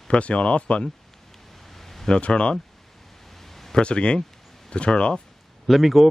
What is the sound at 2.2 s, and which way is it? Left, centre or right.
Speech, left.